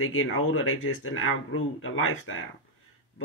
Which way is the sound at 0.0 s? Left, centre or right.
Left.